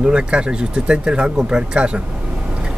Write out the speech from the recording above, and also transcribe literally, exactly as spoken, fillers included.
Una casa, si usted está interesado en comprar casa.